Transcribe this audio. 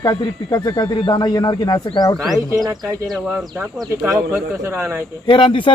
काहीतरी पिकाचं काहीतरी दाना येणार की नाही, असं काय वाटतं? काहीच ना, काहीच ना. वावर दाखवा ते काळ फर कसं राहणार ते. हे रान दिसायला.